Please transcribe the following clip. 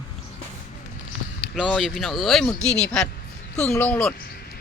รออยู่พี่น้องเอ้ยเมื่อกี้นี่พัดพึ่งลงรถ